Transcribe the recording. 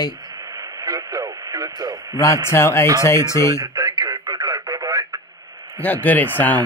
QSL, QSL. Radtel 880. Thank you. Good luck. Bye-bye. Look how good it sounds.